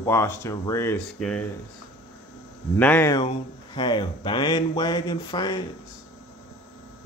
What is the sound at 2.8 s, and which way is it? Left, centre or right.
Speech, centre.